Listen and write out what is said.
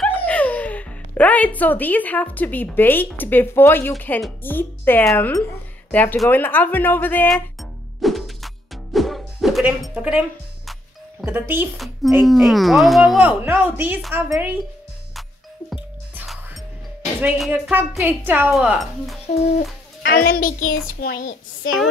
Right, so these have to be baked before you can eat them. They have to go in the oven over there. Look at him, look at him. Look at the thief. Hey, hey, whoa, whoa, whoa. No, these are very... He's making a cupcake tower. I'm gonna make this one. So.